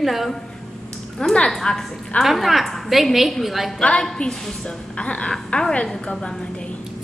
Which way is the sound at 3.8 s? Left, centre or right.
Centre.